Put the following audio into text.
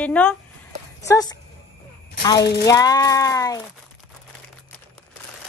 No? Sus. Ayay.